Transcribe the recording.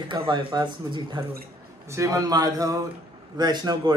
का bypass Majitha road. Shriman Madhav Vaishnav.